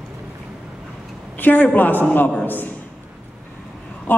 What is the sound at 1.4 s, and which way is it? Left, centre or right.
A woman's voice, left.